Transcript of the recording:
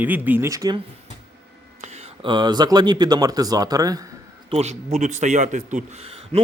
Відбійнички, закладні під амортизатори, тож будуть стояти тут. Ну,